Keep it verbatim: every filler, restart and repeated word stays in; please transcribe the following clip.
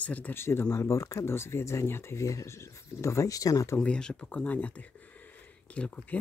Serdecznie do Malborka, do zwiedzenia tej wieży, do wejścia na tą wieżę, pokonania tych kilku pięter.